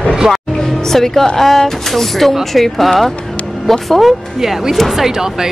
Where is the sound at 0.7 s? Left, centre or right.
Centre.